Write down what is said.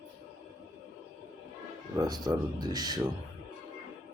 রাস্তার দৃশ্য।